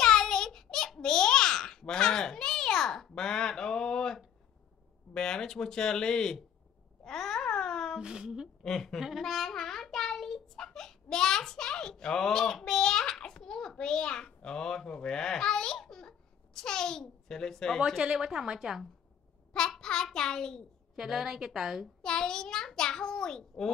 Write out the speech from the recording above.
ចាលីនេះបៀ បាទ នេះ បាទអូយបែនេះឈ្មោះ Jelly។ អូមែនហ៎ចាលីបៀឆៃ អូ នេះបៀឈ្មោះបៀ អូឈ្មោះបែ ចាលីឆេង Jelly ផ្សេង បង Jelly មកថាមកចឹង ផេផាចាលី Jelly នេះគេទៅ ចាលីនោះចាហ៊ុយ។ អូ។